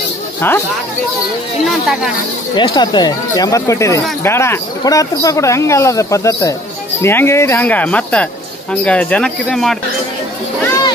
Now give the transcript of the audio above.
ಹಾಂ, ಎಷ್ಟಾತ? 80 ಕೊಟ್ಟಿರಿ. ಬೇಡ ಕೊಡ, 10 ರೂಪಾಯಿ ಕೊಡು. ಹಂಗಲ್ಲ ಅದು ಪದ್ಧತಿ. ನೀ ಹೆಂಗೆ ಹೇಳಿದೆ ಹಂಗ, ಮತ್ತೆ ಹಂಗ ಜನಕ್ಕೆ ಇದು ಮಾಡಿ.